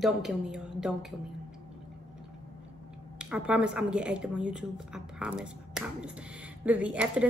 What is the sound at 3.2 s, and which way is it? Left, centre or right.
Speech, centre.